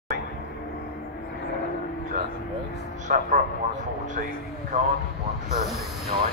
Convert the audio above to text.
And Sapra 114, Card 139.